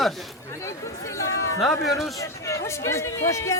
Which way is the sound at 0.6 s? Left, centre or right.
Left.